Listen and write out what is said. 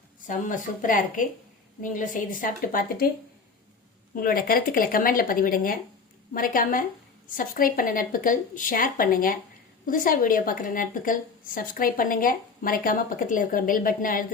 செம்ம சூப்பராக இருக்குது. நீங்களும் செய்து சாப்பிட்டு பார்த்துட்டு உங்களோட கருத்துக்களை கமெண்டில் பதிவிடுங்க. மறக்காமல் சப்ஸ்கிரைப் பண்ண நட்புகள் ஷேர் பண்ணுங்கள். புதுசாக வீடியோ பார்க்குற நட்புகள் சப்ஸ்கிரைப் பண்ணுங்கள். மறக்காமல் பக்கத்தில் இருக்கிற பெல் பட்டனை அழுத்து.